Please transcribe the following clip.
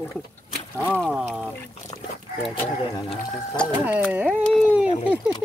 Đó. Nè.